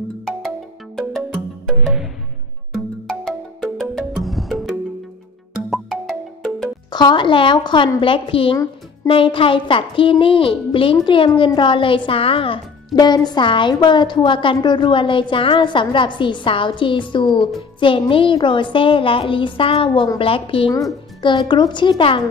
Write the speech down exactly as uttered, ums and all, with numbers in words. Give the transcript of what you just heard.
เคาะแล้วคอนแบล็คพิงค์ในไทยจัดที่นี่ บลิงเตรียมเงินรอเลยจ้า เดินสาย World Tour กันรัวๆเลยจ้าสำหรับสี่สาวจีซู เจนนี่ โรเซ่ และลิซ่าวงแบล็คพิงค์เกิร์ลกรุ๊ปชื่อดัง